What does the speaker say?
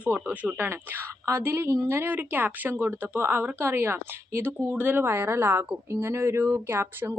ഫോട്ടോഷൂട്ടാണ്. അതിൽ ഇങ്ങനെ ഒരു ക്യാപ്ഷൻ കൊടുത്തപ്പോൾ അവർക്കറിയാം ഇത് കൂടുതൽ വൈറലാകും, ഇങ്ങനെ ഒരു ക്യാപ്ഷൻ.